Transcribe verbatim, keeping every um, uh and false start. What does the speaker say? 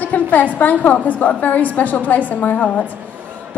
To confess, Bangkok has got a very special place in my heart.